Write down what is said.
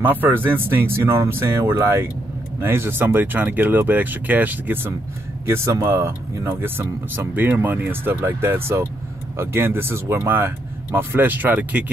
My first instincts, you know what I'm saying, were like, man, he's just somebody trying to get a little bit extra cash to get some beer money and stuff like that. So again, this is where my flesh tried to kick